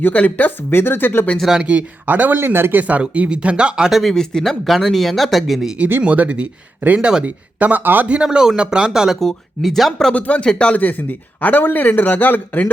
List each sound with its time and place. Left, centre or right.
0.0 s speech: left
0.7 s speech: left
1.6 s speech: right
2.4 s speech: right
2.8 s speech: right
3.8 s speech: centre
4.1 s speech: centre
6.0 s speech: right
7.0 s speech: centre
7.3 s speech: right
8.0 s speech: right
8.9 s speech: centre
10.1 s speech: left
11.3 s speech: left